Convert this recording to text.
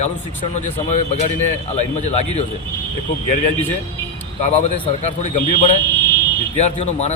ચાલુ શિક્ષણનો જે સમય બગાડીને આ લાઇનમાં જે લાગી રહ્યો છે એ ખૂબ ગેરવ્યાજબી છે. તો આ બાબતે સરકાર થોડી ગંભીર બને, વિદ્યાર્થીઓનું માનસ.